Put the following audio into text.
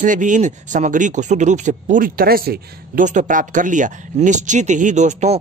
भी इन सामग्री को शुद्ध रूप से पूरी तरह से दोस्तों प्राप्त कर लिया, निश्चित ही दोस्तों।